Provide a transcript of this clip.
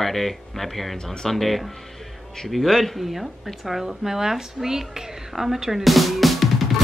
Friday, my parents on Sunday. Yeah. Should be good. Yep, it's my last week on maternity leave.